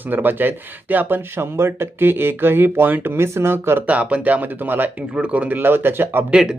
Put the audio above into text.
संदर्भाचे आहेत, ते आपण 100% एकही पॉईंट मिस न करता आपण त्यामध्ये तुम्हाला इन्क्लूड करून दिलेला व त्याचे अपडेट.